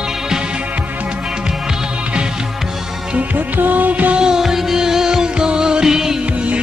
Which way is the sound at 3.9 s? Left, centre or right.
Right.